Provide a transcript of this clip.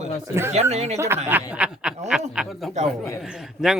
เขียนในจดหมาย เอ้า เจ้า ยัง